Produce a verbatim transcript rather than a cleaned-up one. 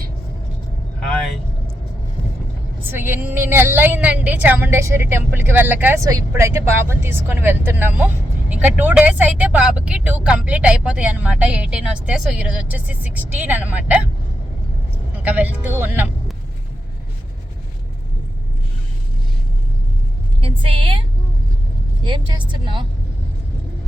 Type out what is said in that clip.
Hi. So ఎన్ని నెలలైందండి చాముండేశ్వరి టెంపుల్కి వెళ్ళక. సో ఇప్పుడైతే బాబుని తీసుకొని వెళ్తున్నాము. ఇంకా టూ డేస్ అయితే బాబుకి టూ కంప్లీట్ అయిపోతాయి అనమాట, ఎయిటీన్ వస్తే. సో ఈరోజు వచ్చేసి సిక్స్టీన్ అనమాట. ఇంకా వెళ్తూ ఉన్నాం. ఎన్సీ, ఏం చేస్తున్నావు?